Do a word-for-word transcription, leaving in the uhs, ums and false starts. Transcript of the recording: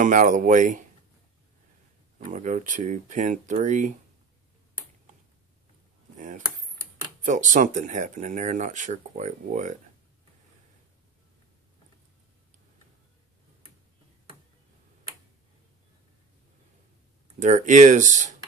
Out of the way. I'm gonna go to pin three. And felt something happening there, not sure quite what. There is